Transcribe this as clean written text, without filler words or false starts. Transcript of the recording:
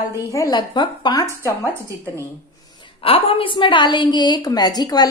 दी है लगभग 5 चम्मच जितनी। अब हम इसमें डालेंगे एक मैजिक वाली।